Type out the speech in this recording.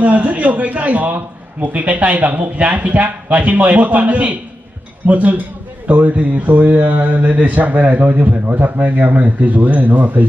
Rất nhiều cánh tay. Có một cái cánh tay và một cái giá chính xác. Và xin mời bác quan bác sĩ. Tôi thì tôi lên đây xem cái này thôi, nhưng phải nói thật với anh em này, cây duối này nó là cây.